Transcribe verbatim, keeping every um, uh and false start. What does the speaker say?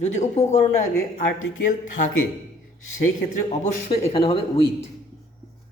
যদি উপকরণের আগে আর্টিকেল থাকে, সেই ক্ষেত্রে অবশ্যই এখানে হবে উইথ।